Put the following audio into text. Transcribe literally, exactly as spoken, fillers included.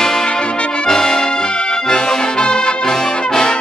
(no speech)